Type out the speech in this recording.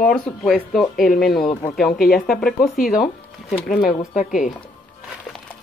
Por supuesto el menudo, porque aunque ya está precocido, siempre me gusta que